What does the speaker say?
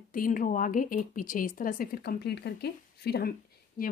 3 रो आगे एक पीछे, इस तरह से फिर कंप्लीट करके फिर हम ये।